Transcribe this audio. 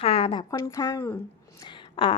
คาแบบค่อนข้าง